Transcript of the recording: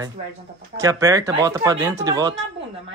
Que vai adiantar pra caralho. Que aperta, bota pra dentro de volta. Na bunda, mas...